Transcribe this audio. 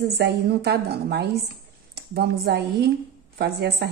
Aí não tá dando, mas vamos aí fazer essa.